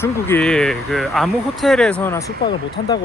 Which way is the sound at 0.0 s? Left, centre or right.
Centre.